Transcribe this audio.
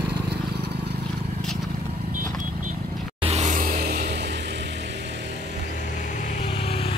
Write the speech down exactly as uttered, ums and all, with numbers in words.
(no speech)